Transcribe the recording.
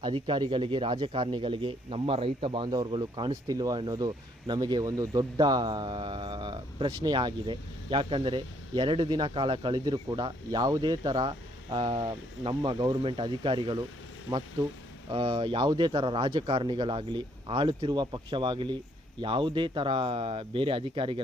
ಅಧಿಕಾರಿಗಳಿಗೆ, ರಾಜಕಾರಣಿಗಳಿಗೆ ನಮ್ಮ ರೈತ ಬಾಂಧವರುಗಳು ಕಾಣಿಸ್ತಿಲ್ವ ಅನ್ನೋದು ನಮಗೆ ಒಂದು ದೊಡ್ಡ ಪ್ರಶ್ನೆಯಾಗಿದೆ. ಯಾಕಂದರೆ 2 ದಿನ ಕಾಲ ಕಳೆದರೂ ಕೂಡ ಯಾವುದೇ ಥರ ನಮ್ಮ ಗೌರ್ಮೆಂಟ್ ಅಧಿಕಾರಿಗಳು ಮತ್ತು ಯಾವುದೇ ಥರ ರಾಜಕಾರಣಿಗಳಾಗಲಿ, ಆಳುತ್ತಿರುವ ಪಕ್ಷವಾಗಲಿ, ಯಾವುದೇ ಥರ ಬೇರೆ ಅಧಿಕಾರಿಗಳು.